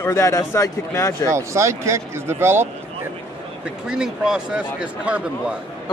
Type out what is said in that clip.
Or that Sidekick Magic? Now, Sidekick is developed. The cleaning process is carbon black.